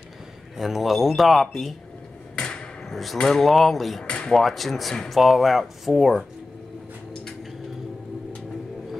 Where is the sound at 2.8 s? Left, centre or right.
Centre.